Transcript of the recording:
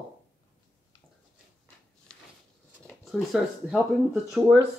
So he starts helping with the chores.